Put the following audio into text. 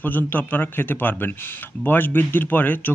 পর্যন্ত আপনারা খেতে পারবেন। বয়স বৃদ্ধির পরে।